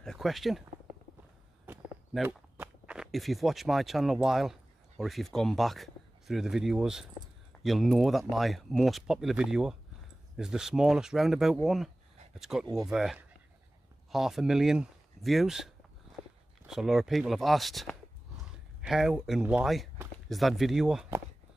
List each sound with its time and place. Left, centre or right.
0.0 s speech: centre
1.7 s speech: centre